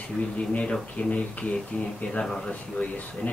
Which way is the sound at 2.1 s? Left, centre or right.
Centre.